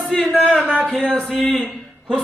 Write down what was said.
আছি না না খেয়ে আছি?